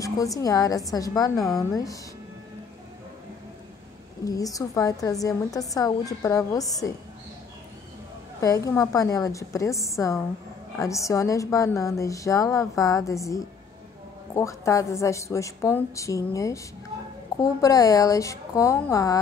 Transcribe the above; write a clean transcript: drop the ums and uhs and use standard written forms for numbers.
Cozinhar essas bananas e isso vai trazer muita saúde para você. Pegue uma panela de pressão, adicione as bananas já lavadas e cortadas as suas pontinhas, cubra elas com